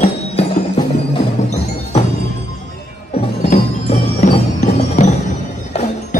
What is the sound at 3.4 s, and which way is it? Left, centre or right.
Tubular bells, left.